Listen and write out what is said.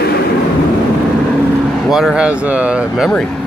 Water has a memory.